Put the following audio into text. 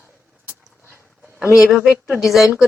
আমি এইভাবে একটু ডিজাইন করে।